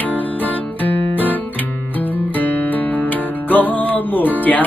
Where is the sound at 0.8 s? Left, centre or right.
Left.